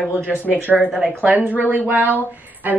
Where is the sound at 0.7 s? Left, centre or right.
Right.